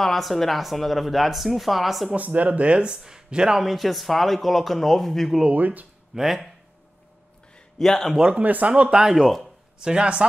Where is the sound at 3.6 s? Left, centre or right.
Centre.